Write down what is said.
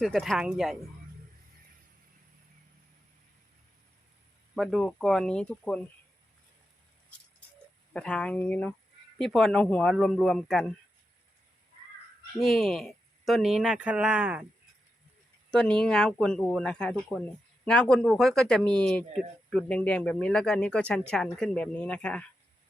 คือกระถางใหญ่ มาดูกอนี้ทุกคน กระถางนี้เนาะพี่พรเอาหัวรวมๆกัน นี่ต้นนี้นาคราช ต้นนี้ง้าวกวนอูนะคะ ทุกคนง้าวกวนอูเขาก็จะมีจุดจุดแดงๆแบบนี้ แล้วก็อันนี้ก็ชันๆขึ้นแบบนี้นะคะ